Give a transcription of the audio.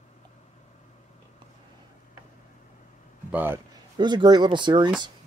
But it was a great little series.